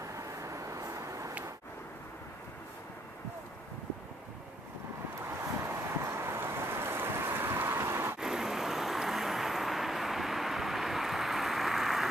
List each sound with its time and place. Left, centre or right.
0.0 s vehicle: right
5.6 s vehicle: right
8.2 s vehicle: centre